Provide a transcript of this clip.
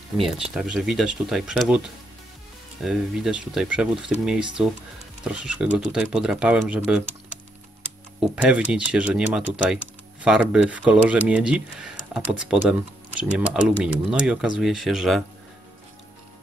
Miedź. Także widać tutaj przewód w tym miejscu. Troszeczkę go tutaj podrapałem, żeby upewnić się, że nie ma tutaj farby w kolorze miedzi, a pod spodem czy nie ma aluminium. No i okazuje się, że